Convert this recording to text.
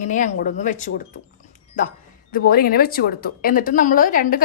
ഇങ്ങനെ അങ്ങോട്ടൊന്ന് വെച്ച് കൊടുത്തു. ഇതാ ഇതുപോലെ ഇങ്ങനെ വെച്ച് കൊടുത്തു. എന്നിട്ട് നമ്മൾ രണ്ട്